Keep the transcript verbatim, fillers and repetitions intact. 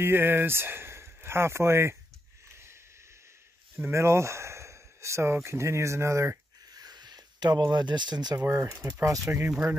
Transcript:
He is halfway in the middle, so continues another double the distance of where my prospecting partner.